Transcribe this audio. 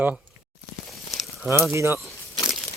เอาพี่น้อง